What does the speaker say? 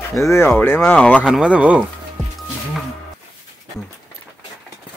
यो चाहिँ हौडेमा हावा खानु मात्रै भयो।